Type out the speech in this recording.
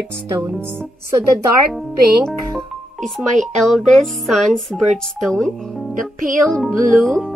Birthstones. So the dark pink is my eldest son's birthstone. The pale blue